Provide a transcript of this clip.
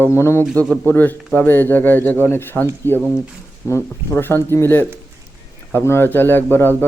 মনোমুগ্ধকর পরিবেশ পাবে এই জায়গায়। এই জায়গায় অনেক শান্তি এবং প্রশান্তি মিলে। আপনারা চাইলে একবার।